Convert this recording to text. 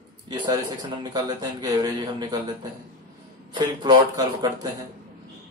ये सारे सेक्शन हम निकाल लेते हैं, इनके एवरेज भी हम निकाल लेते हैं। फिर प्लॉट कर्व करते हैं।